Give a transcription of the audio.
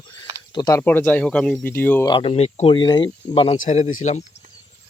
তো তারপরে যাই হোক, আমি ভিডিও আর মেক করি নাই, বানান ছেড়ে দিছিলাম।